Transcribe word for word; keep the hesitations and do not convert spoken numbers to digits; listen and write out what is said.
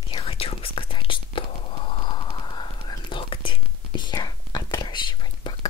Я хочу вам сказать, что ногти я отращивать пока.